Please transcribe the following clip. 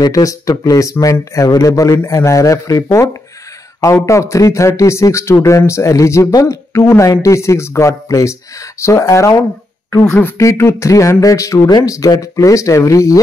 Latest placement available in NIRF report. Out of 336 students eligible, 296 got placed. So around 250 to 300 students get placed every year.